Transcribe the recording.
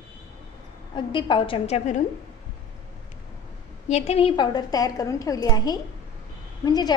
अगदी पाव चमचा भरून. येथे मी ही पावडर तयार करून ठेवली आहे, म्हणजे ज्या